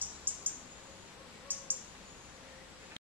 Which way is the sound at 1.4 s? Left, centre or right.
Right.